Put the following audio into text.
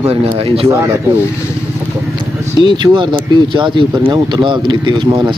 پرنیا ایں چھوہر دا پیو۔ ایں چھوہر دا پیو چاچی کوں پرنیا، اوں طلاق ݙتی، عثمان۔